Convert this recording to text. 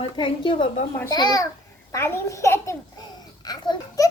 Thank you বাবা, মাশাআল্লাহ। পানি নিয়ে এখন।